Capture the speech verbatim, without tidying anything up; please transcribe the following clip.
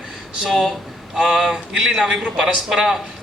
So ಇಲ್ಲಿ ನಾವಿಬ್ರು ಪರಸ್ಪರ.